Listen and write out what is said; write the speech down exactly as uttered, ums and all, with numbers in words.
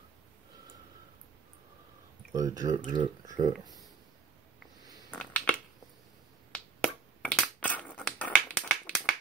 Let it drip, drip, drip.